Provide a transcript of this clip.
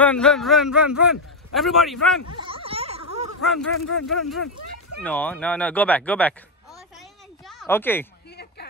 Run, run, run, run, run. Everybody, run. Run, run, run, run, run. No, no, no. Go back, go back. Okay.